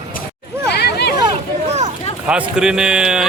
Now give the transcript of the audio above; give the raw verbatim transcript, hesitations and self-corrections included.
ખાસ કરીને.